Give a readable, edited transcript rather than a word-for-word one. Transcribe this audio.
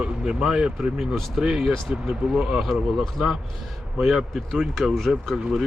Немає при мінус 3, якщо б не було агроволокна, моя петунька вже б, як говориться,